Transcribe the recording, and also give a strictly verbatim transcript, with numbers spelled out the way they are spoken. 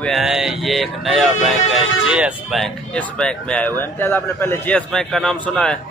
हुए हैं। ये एक नया बैंक है, जे एस बैंक। इस बैंक में आए हुए हैं। इम्तियाज़, आपने पहले जे एस बैंक का नाम सुना है?